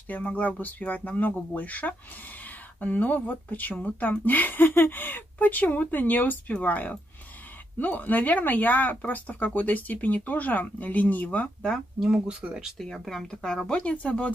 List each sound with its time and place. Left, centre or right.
0.1 s speech: left
12.0 s speech: centre
12.7 s speech: centre